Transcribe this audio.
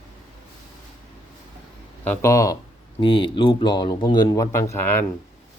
แล้วก็นี่รูปหล่อหลวงพ่อเงินวัดบางคลาน